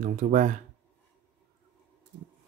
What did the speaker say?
Dòng thứ ba.